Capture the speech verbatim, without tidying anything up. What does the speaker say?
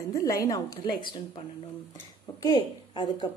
Line அவுட்டரில் extend பண்ணணும். Okay, அதுக்கப்புறம்.